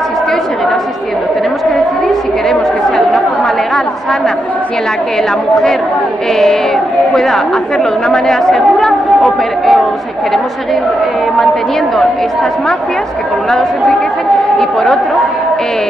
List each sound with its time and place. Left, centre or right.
3.1 s chatter: centre
6.3 s a woman's voice: centre
14.6 s speech: centre